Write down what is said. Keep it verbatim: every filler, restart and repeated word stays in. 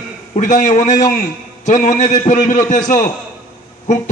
우리 당의 원혜영 전 원내대표를 비롯해서 국토